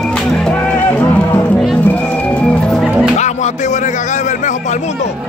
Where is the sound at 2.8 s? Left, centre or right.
Centre.